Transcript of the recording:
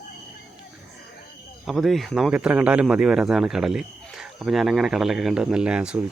അപ്പോൾ ദേ നമുക്ക് എത്ര കണ്ടാലും മതി വരാത്തതാണ് കടൽ. അപ്പോൾ ഞാനങ്ങനെ കടലൊക്കെ കണ്ട് നല്ല ആസ്വദിച്ച്.